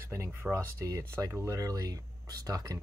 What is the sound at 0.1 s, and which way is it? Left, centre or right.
Speech, right.